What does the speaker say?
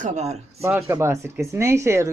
Kabağı. Bal kabağı sirkesi. Ne işe yarıyor?